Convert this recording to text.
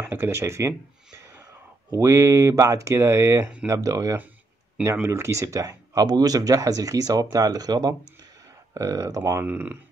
إحنا كده شايفين. وبعد كده إيه نبدأ إيه نعمل الكيس بتاعي. أبو يوسف جهز الكيس اهو بتاع الخياطة. طبعا.